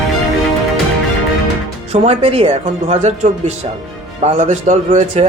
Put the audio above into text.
সময় পেরিয়ে এখন 2024 সাল। বাংলাদেশ দল রয়েছে।